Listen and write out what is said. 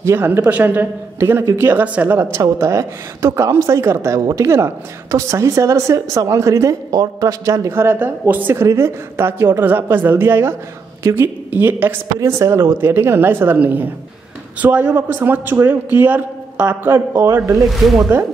ये 100% है, ठीक है ना, क्योंकि अगर सेलर अच्छा होता है तो काम सही करता है वो, ठीक है ना। तो सही सेलर से सामान खरीदें और ट्रस्ट जहाँ लिखा रहता है उससे ख़रीदें ताकि ऑर्डर आपका जल्दी आएगा, क्योंकि ये एक्सपीरियंस सेलर होते हैं, ठीक है ना, नए सेलर नहीं है। सो I hope आपको समझ चुके हो कि यार आपका ऑर्डर डिले क्यों होता है।